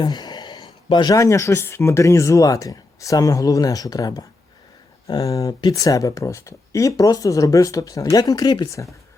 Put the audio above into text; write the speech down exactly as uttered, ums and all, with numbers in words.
Бажання щось модернізувати. Саме головне, що треба. Е, Під себе просто. І просто зробив стоп-сигнал. Як він кріпиться?